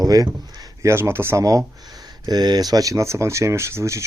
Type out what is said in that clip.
Jarzma to samo. Słuchajcie, na co Wam chciałem jeszcze zwrócić